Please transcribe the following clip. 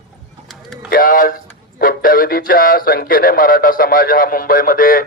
की आज कोट्यावधीच्या संख्येने मराठा समाज हा मुंबईमध्ये.